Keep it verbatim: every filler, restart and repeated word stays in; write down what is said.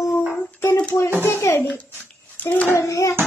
Den er brugt til det. Den er her.